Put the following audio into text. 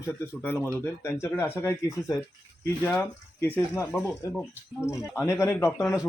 ते सुटायला मदत होईल. त्यांच्याकडे अशा काही केसेस आहेत की ज्या केसेसना बाबू ए बाबू, अनेक अनेक डॉक्टरांना.